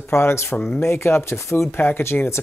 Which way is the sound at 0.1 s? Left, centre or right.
Left.